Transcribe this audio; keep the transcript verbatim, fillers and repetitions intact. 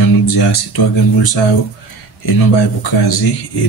Nou di a se twa grenn boul sa yo e nou bay pou kraze. E.